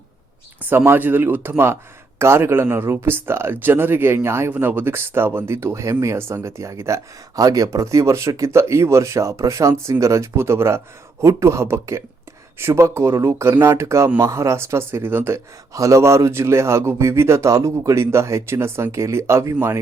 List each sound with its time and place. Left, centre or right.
0.9 s a man's voice: right